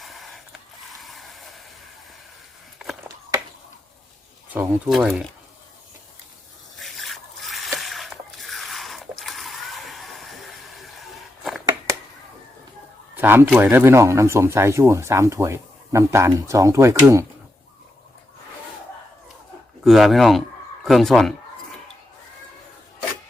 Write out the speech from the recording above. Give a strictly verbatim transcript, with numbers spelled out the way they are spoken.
สองถ้วย สามถ้วยนะพี่น้องน้ำส้มสายชูสามถ้วย น้ำตาลสองถ้วยครึ่ง เกลือพี่น้อง เครื่องซ่อน